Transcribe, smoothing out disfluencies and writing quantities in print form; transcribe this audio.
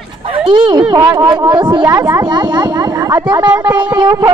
E for enthusiastic. Ate Mel, thank you for